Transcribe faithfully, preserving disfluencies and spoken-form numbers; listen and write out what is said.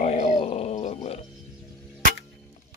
Ya Allah Akbar.